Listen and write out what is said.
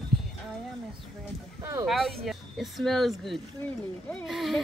I am is ready. Oh, it smells good. Really?